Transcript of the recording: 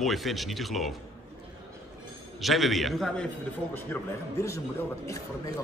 Mooie fans, niet te geloven. Zijn we weer. Nu gaan we even de focus hierop leggen. Dit is een model wat echt voor het Nederland.